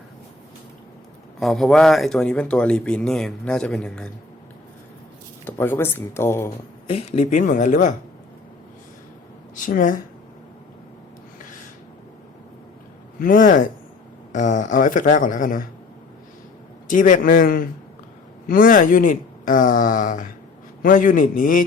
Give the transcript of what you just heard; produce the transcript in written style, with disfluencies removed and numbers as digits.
อ๋อ เพราะว่าไอตัวนี้เป็นตัว reprint นี่เอง น่าจะเป็นอย่างนั้น ต่อไปก็เป็นสิงโต เอ๊ะ reprint เหมือนกันหรือเปล่า ใช่ไหม เมื่อเอาเอฟเฟกต์แรกก่อนแล้วกันเนาะ G เบรก1เมื่อ unit นี้